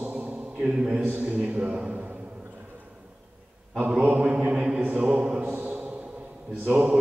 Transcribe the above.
Kilmės knyga. Abraomui gimė Izaokas, Izaokui.